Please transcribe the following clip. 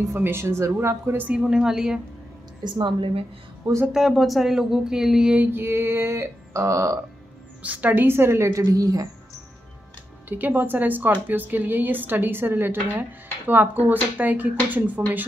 Information ज़रूर आपको receive होने वाली है इस मामले में। हो सकता है बहुत सारे लोगों के लिए ये स्टडी से रिलेटेड ही है, ठीक है। बहुत सारे स्कॉर्पियोस के लिए ये स्टडी से रिलेटेड है, तो आपको हो सकता है कि कुछ इन्फॉर्मेशन।